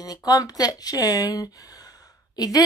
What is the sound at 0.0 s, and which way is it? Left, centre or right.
Speech, left.